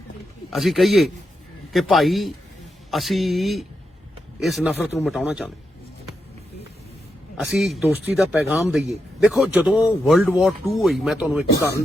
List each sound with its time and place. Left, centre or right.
0.5 s speech: centre
7.3 s speech: centre